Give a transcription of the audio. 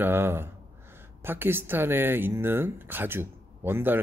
파키스탄에 있는 가죽, 원단을.